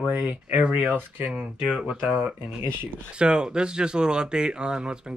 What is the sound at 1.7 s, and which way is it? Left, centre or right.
Speech, centre.